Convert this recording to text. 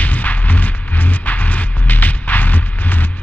(no speech)